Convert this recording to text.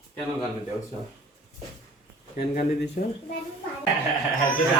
কেন গালি দেওছ? কেন গালি দিছ?